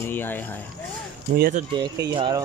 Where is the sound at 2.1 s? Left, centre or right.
Centre.